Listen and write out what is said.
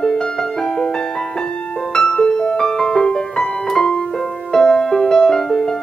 (no speech)